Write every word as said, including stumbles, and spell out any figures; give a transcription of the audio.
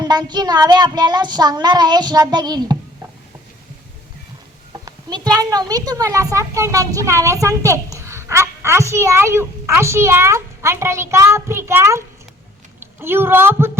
खंडांची नावे आपल्याला सांगणार आहे श्रद्धागिरी. मित्रांनो, मी तुम्हाला सात खंडांची नावे सांगते. आ- आशिया, you Asia, Antarctica, Africa, Europe.